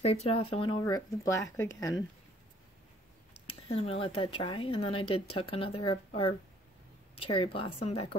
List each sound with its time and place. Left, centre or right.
0.0 s speech: left
3.4 s speech: left